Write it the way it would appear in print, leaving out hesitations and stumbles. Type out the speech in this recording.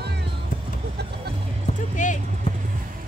It's too big.